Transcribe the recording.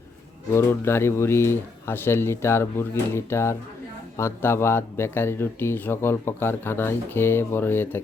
গরুর নাড়িভুঁড়ি, হাঁসের লিটার, মুরগির লিটার, পান্তা ভাত, বেকারি রুটি সকল প্রকার খানাই খেয়ে বড় হয়ে থাকে।